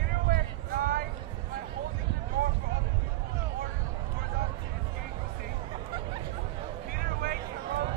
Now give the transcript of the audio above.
Peter Wake died by holding the door for other people in order for them to escape safely. Peter Wake.